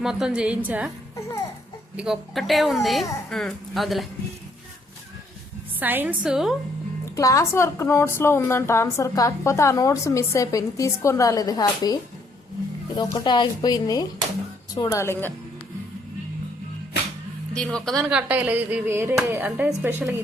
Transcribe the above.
మొత్తం చేయించా, ఇక ఒక్కటే ఉంది. వదిలే. Science class work నోట్స్లో ఉందంట ఆన్సర్, కాకపోతే ఆ నోట్స్ మిస్ అయిపోయింది, తీసుకొని రాలేదు హ్యాపీ. ఇది ఒక్కటే ఆగిపోయింది, చూడాలి ఇంకా. దీనికి ఒక్కదానికి కట్ అయ్యలేదు, ఇది వేరే అంటే స్పెషల్గా.